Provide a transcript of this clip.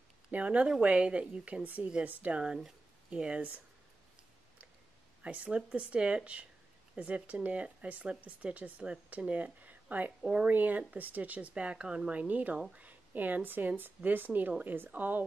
Now another way that you can see this done is I slip the stitch as if to knit, I slip the stitch as if to knit, I orient the stitches back on my needle, and since this needle is